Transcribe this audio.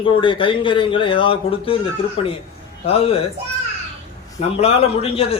உங்களுடைய கைங்கரியங்களை ஏதாவது கொடுத்து இந்த திருப்பணி, அதாவது நம்மளால் முடிஞ்சது.